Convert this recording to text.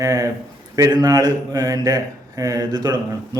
പെരുന്നാൾ എന്റെ ഇത് തുടങ്ങുകയാണ്.